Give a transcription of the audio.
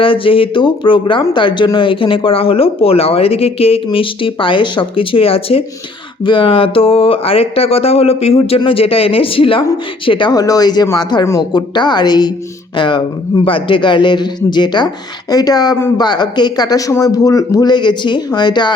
যেহেতু প্রোগ্রাম, তার জন্য এখানে করা হলো পোলাও। আর এদিকে কেক, মিষ্টি, পায়েস সব কিছুই আছে। তো আরেকটা কথা হলো, পিহুর জন্য যেটা এনেছিলাম সেটা হলো এই যে মাথার মুকুটটা, আর এই বার্থডে গার্লের যেটা, এটা কেক কাটার সময় ভুলে গেছি, এটা।